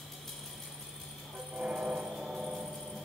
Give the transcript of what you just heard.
(no speech)